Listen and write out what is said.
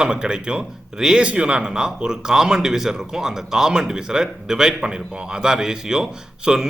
நமக்கு கிடைக்கும். ரேஷியோனா என்னன்னா ஒரு காமன் டிவிசர் இருக்கும், அந்த காமன் டிவிசரை டிவைட் பண்ணியிருப்போம், அதான் ரேஷியோ. ஸோ.